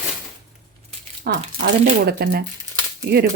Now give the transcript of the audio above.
അതിന്റെ കൂടെ തന്നെ ഈ ഒരു